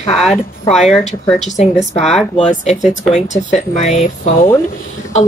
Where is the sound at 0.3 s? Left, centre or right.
Left.